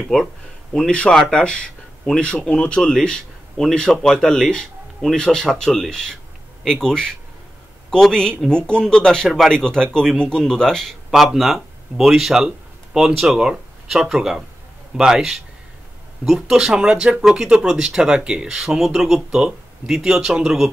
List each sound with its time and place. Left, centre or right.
0.0 s speech: centre
0.7 s speech: centre